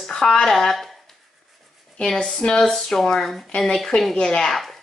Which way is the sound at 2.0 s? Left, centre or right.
Centre.